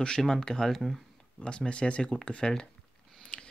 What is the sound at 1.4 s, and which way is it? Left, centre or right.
Speech, left.